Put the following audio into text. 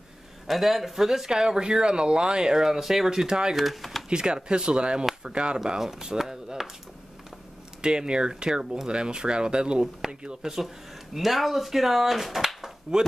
And then for this guy over here on the lion or on the saber-tooth tiger, he's got a pistol that I almost forgot about. So that's damn near terrible that I almost forgot about that little dinky little pistol. Now let's get on with